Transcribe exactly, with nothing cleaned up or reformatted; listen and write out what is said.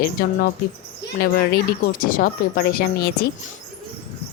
জন্য মানে রেডি করছি, সব প্রিপারেশান নিয়েছি।